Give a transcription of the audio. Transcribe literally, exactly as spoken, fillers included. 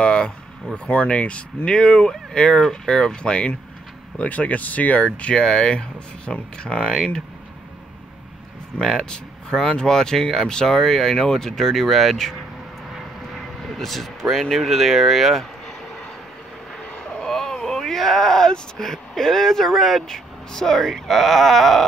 Uh, Recording's new air airplane. Looks like a C R J of some kind. If Matt's Cron's watching, I'm sorry. I know it's a dirty reg. This is brand new to the area. Oh, yes! It is a reg. Sorry. Ah!